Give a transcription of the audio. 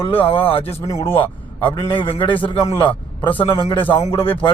அவ அட்ஜஸ்ட் பண்ணி விடுவா. அப்படின்னு வெங்கடேஷ் இருக்காம்ல, பிரசன்ன வெங்கடேஷ், அவங்க கூட போய்.